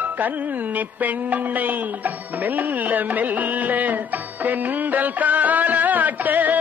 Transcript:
கன்னி பெண்ணை மெல்ல மெல்ல தென்றல் தாலாட்ட.